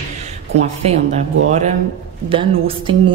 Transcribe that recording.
Com a fenda. Agora danou-se, tem